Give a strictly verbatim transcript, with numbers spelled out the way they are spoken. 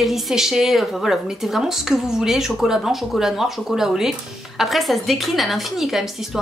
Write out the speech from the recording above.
Séchés, enfin voilà, vous mettez vraiment ce que vous voulez, chocolat blanc, chocolat noir, chocolat au lait. Après ça se décline à l'infini quand même cette histoire.